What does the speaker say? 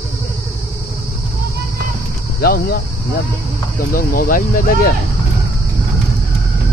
जाओ हुआ, तुम लोग मोबाइल में लगे हैं।